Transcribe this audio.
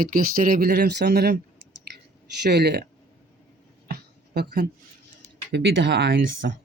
Gösterebilirim sanırım. Şöyle bakın. Ve bir daha aynısı.